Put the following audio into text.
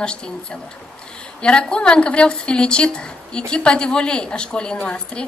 Cunoștințelor. Iar acum încă vreau să felicit echipa de volei a școlii noastre.